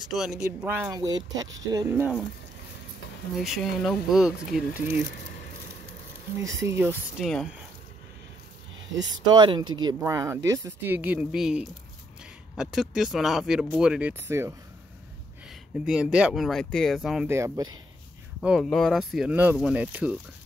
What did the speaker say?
Starting to get brown where it attached to that melon. Make sure ain't no bugs getting to you. Let me see your stem. It's starting to get brown. This is still getting big. I took this one off, it aborted itself. And then that one right there is on there. But, oh Lord, I see another one that took.